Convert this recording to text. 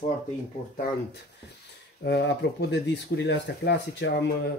Foarte important. Apropo de discurile astea clasice, am